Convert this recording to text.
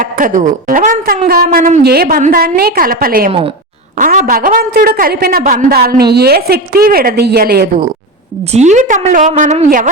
దక్కదు. బలవంతంగా మనం ఏ బంధాన్ని కలపలేము. ఆ భగవంతుడు కలిపిన బంధాల్ని ఏ శక్తి విడదీయలేదు. జీవితంలో మనం ఎవరి